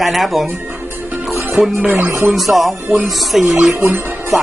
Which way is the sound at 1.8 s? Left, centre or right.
Right.